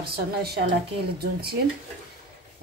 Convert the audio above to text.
Insha Allah ka heli doontiin.